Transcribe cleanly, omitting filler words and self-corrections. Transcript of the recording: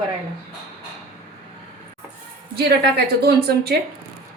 करायला. जिरं टाकायचं 2 चमचे.